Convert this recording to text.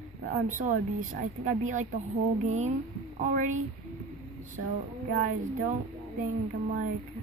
But I'm still a beast. I think I beat like the whole game already. So guys, don't think I'm like